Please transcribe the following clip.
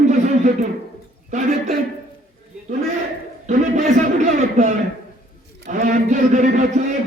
तुमच्या संस्थेतून का देत नाही तुम्ही? तुम्ही पैसा कुठला बघताय? अहो, आमच्याच गरीबाचं.